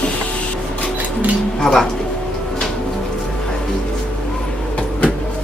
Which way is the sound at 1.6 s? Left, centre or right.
Centre.